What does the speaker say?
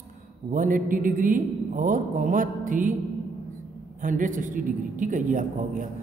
180 degree और comma 360 degree, ठीक है, ये आपका हो गया।